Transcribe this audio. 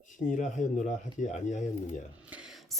신이라 하였노라 하지 아니하였느냐.